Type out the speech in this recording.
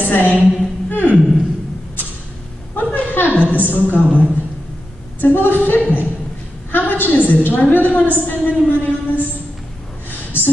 Saying, what do I have that this will go with? Will it fit me? How much is it? Do I really want to spend any money on this? So